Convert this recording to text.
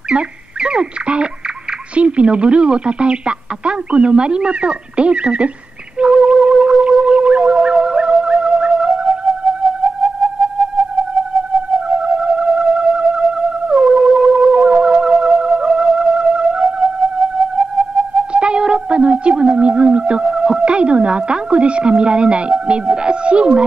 まっすぐ北へ、神秘のブルーをたたえた阿寒湖のマリモとデートです。北ヨーロッパの一部の湖と北海道の阿寒湖でしか見られない珍しいマ